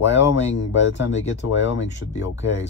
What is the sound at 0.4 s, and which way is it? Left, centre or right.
Speech, left.